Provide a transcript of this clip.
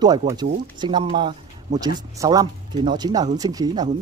Tuổi của chú sinh năm 1965 thì nó chính là hướng sinh khí, là hướng.